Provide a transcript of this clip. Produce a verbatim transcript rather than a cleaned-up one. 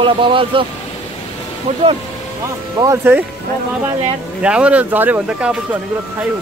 बवाल छ, बवाल छ है। यहाँबाट झऱ्यो भने त कहाँ पुग्छ भन्ने कुरा थाहै।